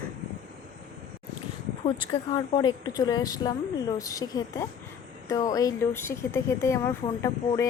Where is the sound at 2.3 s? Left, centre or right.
Centre.